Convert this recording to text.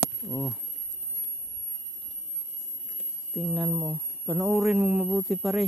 Oh. Tingnan mo. Panoorin mo mabuti, pare.